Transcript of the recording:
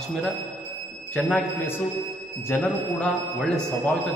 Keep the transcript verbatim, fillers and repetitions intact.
ಕಾಶ್ಮೀರ ಚೆನ್ನಾಗಿ ಪ್ಲೇಸು, ಜನರು ಕೂಡ ಒಳ್ಳೆ ಸ್ವಭಾವಿತ.